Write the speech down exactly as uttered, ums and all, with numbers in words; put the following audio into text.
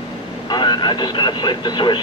All right, I'm just gonna flick the switch.